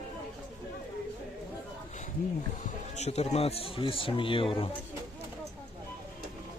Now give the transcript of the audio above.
Ну, 14-8 євро.